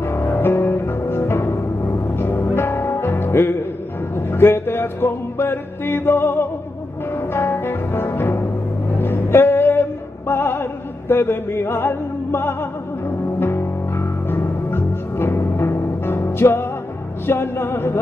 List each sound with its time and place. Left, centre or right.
0.0 s music: left